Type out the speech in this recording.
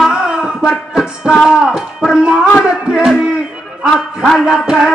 प्रत्यक्ष का प्रमाण तेरी आंख्यां आगे।